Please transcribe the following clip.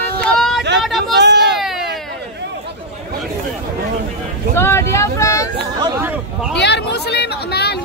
God, not a Muslim. So, dear friends, dear Muslim man.